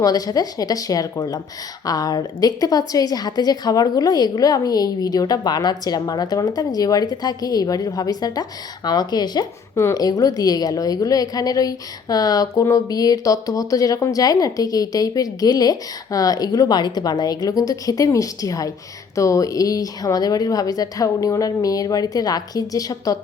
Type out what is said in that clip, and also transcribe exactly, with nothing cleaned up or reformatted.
তোমাদের সাথে সেটা শেয়ার করলাম। আর দেখতে পাচ্ছ এই যে হাতে যে খাবারগুলো, এগুলো আমি এই ভিডিওটা বানাচ্ছিলাম। বানাতে বানাতে আমি যে বাড়িতে থাকি এই বাড়ির ভাবিসাটা আমাকে এসে এগুলো দিয়ে গেল। এগুলো এখানের ওই কোনো বিয়ের তত্ত্বফত্ত যেরকম যায় না, ঠিক এই টাইপের গেলে এগুলো বাড়িতে বানায়, এগুলো কিন্তু খেতে মিষ্টি হয়। তো এই আমাদের বাড়ির ভাবিসাটা উনি ওনার মেয়ের বাড়িতে রাখির যেসব তত্ত্ব।